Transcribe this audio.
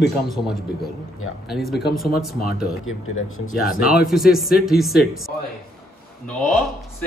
Become so much bigger. Yeah. And he's become so much smarter. Give directions. Yeah. Now if you say sit, he sits. Boy. No. Sit.